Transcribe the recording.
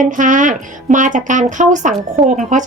นทาง มาจากการเข้าสังคมเพราะ